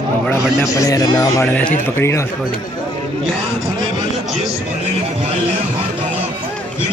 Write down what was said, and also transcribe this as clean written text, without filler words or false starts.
बड़ा बड़ा प्लेयर है ना बड़ा वैसे ही पकड़ी ना उसको।